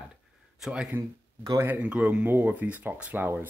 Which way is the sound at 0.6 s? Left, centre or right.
Centre.